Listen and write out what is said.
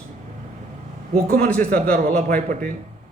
ఉక్కు మనిషి సర్దార్ వల్లభాయ్ పటేల్.